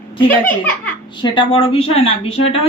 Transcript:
ঠিক আছে, সেটা বড় বিষয় না, বিষয়টা।